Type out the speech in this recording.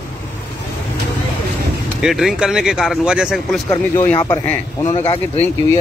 ये ड्रिंक करने के कारण हुआ, जैसे कि पुलिसकर्मी जो यहाँ पर हैं उन्होंने कहा कि ड्रिंक की हुई है।